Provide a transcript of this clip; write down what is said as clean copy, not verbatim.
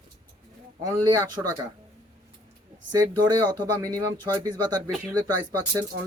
Only 800 টাকা। Set ধরে অথবা মিনিমাম 6 পিস বা তার বেশি নিলে প্রাইস পাচ্ছেন।